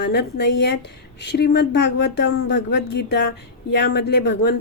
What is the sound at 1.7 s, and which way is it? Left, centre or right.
Speech, left.